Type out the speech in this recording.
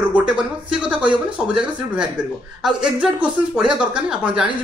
ଗୋଟେ ବନିବ, ସେ କଥା କହିହେବନି। ସବୁ ଜାଗାରେ ସିଫ୍ଟ ଭ୍ୟାରି କରିବ। ଆଉ ଏକ୍ଜାକ୍ଟ କ୍ୱେଶ୍ଚନ୍ସ ପଢିବା ଦରକାର ନାହିଁ, ଆପଣ ଜାଣିଯିବେ।